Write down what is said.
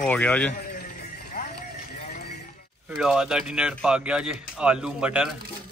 ہو گیا جی۔ رات دا ڈنر پک گیا جی، آلو مٹر۔